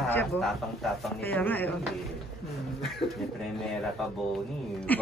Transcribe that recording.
Job, oh. Tapang-tapang ni Kaya nga, eh, oh. May primera pa, Bonnie.